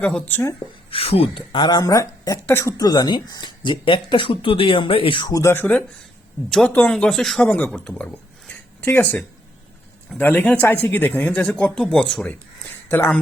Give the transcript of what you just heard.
হচ্ছে সুদ। আর আমরা একটা সূত্র জানি যে একটা সূত্র দিয়ে আমরা এই সুদ আসলের যত অঙ্ক আছে সব অঙ্ক করতে পারবো, ঠিক আছে? তাহলে এখানে চাইছে কি দেখেন, এখানে চাইছে কত বছরে। তাহলে আমরা